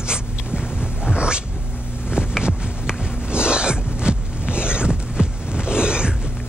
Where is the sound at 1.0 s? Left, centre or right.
Right.